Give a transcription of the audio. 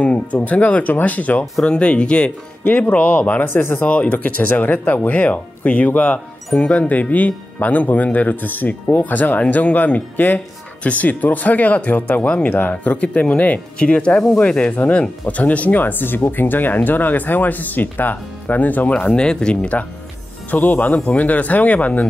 좀 생각을 좀 하시죠. 그런데 이게 일부러 마나셋에서 이렇게 제작을 했다고 해요. 그 이유가 공간 대비 많은 보면대를 둘 수 있고 가장 안정감 있게 둘 수 있도록 설계가 되었다고 합니다. 그렇기 때문에 길이가 짧은 거에 대해서는 전혀 신경 안 쓰시고 굉장히 안전하게 사용하실 수 있다라는 점을 안내해 드립니다. 저도 많은 보면대를 사용해 봤는데.